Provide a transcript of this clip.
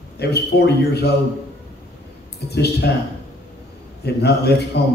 They was 40 years old at this time. They had not left home.